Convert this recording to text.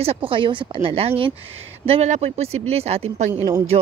Isa po kayo sa panalangin dahil wala po imposible sa ating Panginoong Diyos.